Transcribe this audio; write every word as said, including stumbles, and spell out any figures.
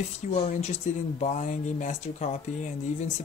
If you are interested in buying a master copy and even